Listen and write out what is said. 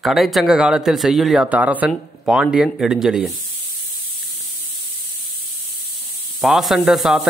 கடைச்சங்க காலத்தில் செய்யுள் யாத்த அரசன் பாண்டியன் நெடுஞ்செழியன். பாசண்டர் சாத்த.